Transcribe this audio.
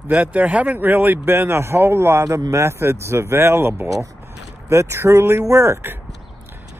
That there haven't really been a whole lot of methods available that truly work.